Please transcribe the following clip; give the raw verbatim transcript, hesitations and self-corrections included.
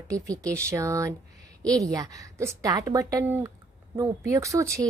Notification area. તો start બટનનો ઉપયોગ શું છે?